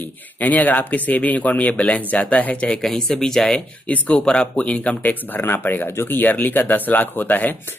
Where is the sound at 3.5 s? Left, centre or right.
Left.